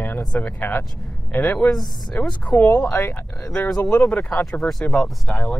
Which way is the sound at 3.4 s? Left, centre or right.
Centre.